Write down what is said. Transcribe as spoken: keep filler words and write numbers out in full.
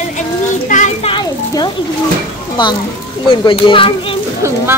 อันนี้ใต้ใต้เยอะอีก มังหมื่นกว่าเยน ถึงมัง